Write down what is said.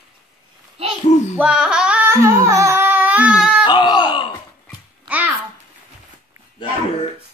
Hey. Wow. Oh! Ow. That hurts.